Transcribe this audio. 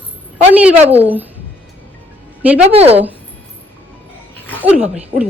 ও নীলবাবু, নীলবাবু, ওরে বাবারে, ওরে।